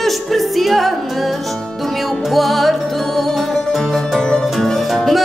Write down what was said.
As persianas do meu quarto.